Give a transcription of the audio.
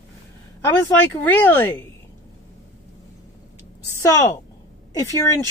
I was like, really? So, if you're in